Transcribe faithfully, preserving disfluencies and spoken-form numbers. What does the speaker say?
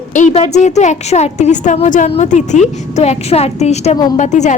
এইবার যেহেতু একশো আটত্রিশতম জন্মতিথি, তো একশো আটত্রিশটা মোমবাতি।